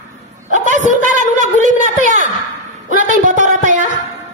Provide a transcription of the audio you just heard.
ᱚᱠᱚᱭ ᱥᱚᱨᱠᱟᱨᱟᱜ ᱱᱩᱱᱟᱹᱜ ᱜᱩᱞᱤ ᱢᱮᱱᱟᱜ ᱛᱟᱭᱟ, ᱚᱱᱟᱛᱮᱧ ᱵᱚᱛᱚᱨ ᱟᱛᱟᱭᱟ?